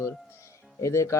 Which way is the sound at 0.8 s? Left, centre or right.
Left.